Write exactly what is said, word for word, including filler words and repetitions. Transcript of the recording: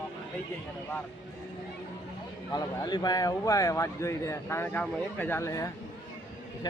આપણે થઈ જઈએ અને વાર. હાલો ભાઈ, અલીભાઈ ઊભા છે, વાત જોઈ રહ્યા, કારણ કે આમાં એક જ હાલે છે.